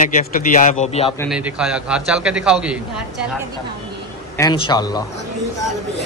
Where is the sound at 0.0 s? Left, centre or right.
Left.